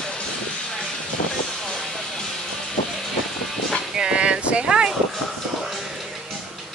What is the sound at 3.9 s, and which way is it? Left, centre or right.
Boat, centre.